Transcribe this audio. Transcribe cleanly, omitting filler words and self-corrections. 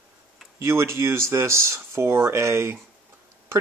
You would use this for a pretty